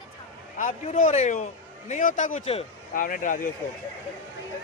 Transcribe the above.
आप क्यों रो रहे हो? नहीं होता कुछ। आपने डरा दिया उसको।